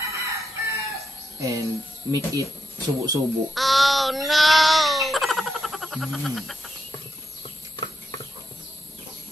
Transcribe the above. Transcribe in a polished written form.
And make it subo-subo. Oh no!